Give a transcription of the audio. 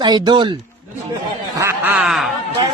Idol.